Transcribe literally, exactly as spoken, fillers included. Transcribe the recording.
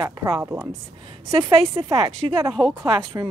Got problems. So face the facts. You got a whole classroom.